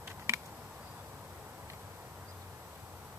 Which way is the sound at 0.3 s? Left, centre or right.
Right.